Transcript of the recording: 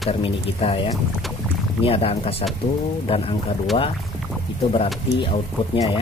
Mini kita ya. Ini ada angka 1 dan angka 2, itu berarti outputnya ya.